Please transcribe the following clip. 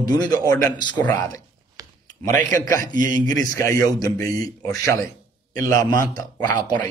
Dunida oo dhan isku raacday. Maraykanka iyo Ingiriiska ayaa u dambeeyey oo shalay ilaa maanta waxaa qoraya.